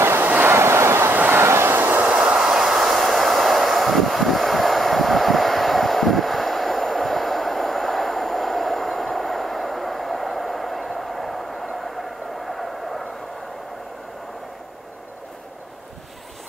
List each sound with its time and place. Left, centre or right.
0.2 s vehicle: right
0.5 s vehicle: right
1.1 s train: right
1.4 s train: right
1.8 s train: right
2.0 s train: centre